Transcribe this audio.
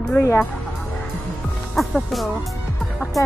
Dulu ya. Astagfirullah. Oke.